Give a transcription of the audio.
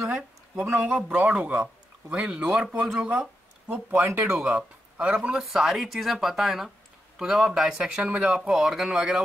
जो है वो अपना होगा ब्रॉड होगा, वहीं लोअर पोल जो होगा वो पॉइंटेड होगा। अगर अपन को सारी चीज़ें पता है ना, तो जब आप डाइसेक्शन में जब आपको ऑर्गन वगैरह।